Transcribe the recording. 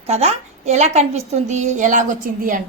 కదా. ఎలా కనిపిస్తుంది, ఎలాగొచ్చింది అంటే.